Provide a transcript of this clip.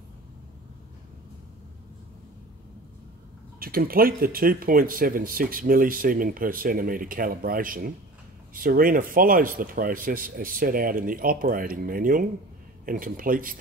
To complete the 2.76 millisiemen per centimetre calibration, Serena follows the process as set out in the operating manual and completes